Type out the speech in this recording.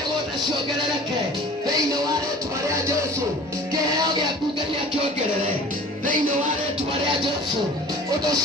Mĩgũnda ciongerereke thĩinĩ wa rĩtwa rĩa Jesu. Kĩheo gĩaku Ngai akĩongerere thĩinĩ wa rĩtwa rĩa Jesu. Ũndũ.